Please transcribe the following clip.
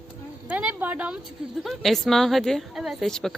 Ben hep bardağımı tükürdüm. Esma hadi. Evet. Seç bakalım.